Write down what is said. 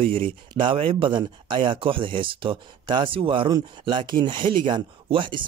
Yiri dhaawacyo badan ayaa kooxda haysato, taasi waa run, laakiin xilligan wax.